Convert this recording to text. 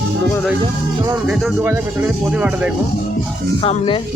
মুখে রয়েছে। চলো ভেতরে ঢোকা যাক, ভেতরে প্রতিমাটা দেখবো সামনে।